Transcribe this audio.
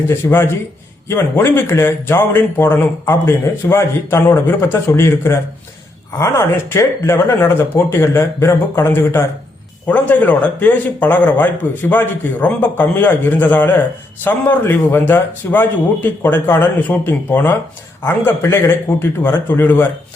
சிவாஜி இவன் ஒலிம்பிக்கில் ஜாவலின் போடணும் அப்படின்னு சிவாஜி தன்னோட விருப்பத்தை சொல்லியிருக்கிறார். ஆனாலும் ஸ்டேட் லெவலில் நடந்த போட்டிகளில் பிரபு கலந்துகிட்டார். குழந்தைகளோட பேசி பழகிற வாய்ப்பு சிவாஜிக்கு ரொம்ப கம்மியாக இருந்ததால சம்மர் லீவு வந்தால் சிவாஜி ஊட்டி கொடைக்கானல் ஷூட்டிங் போனால் அங்கே பிள்ளைகளை கூட்டிட்டு வர சொல்லிடுவார்.